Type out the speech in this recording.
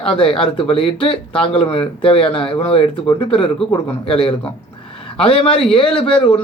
அதை அறுத்து பலியிட்டு தாங்களும் தேவையான உணவை எடுத்துக்கொண்டு பிறருக்கு கொடுக்கணும், ஏழைகளுக்கும். அதே மாதிரி 7 பேர்.